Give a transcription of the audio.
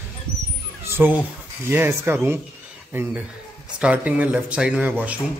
सो ये है इसका room and starting में लेफ्ट साइड में है वॉशरूम।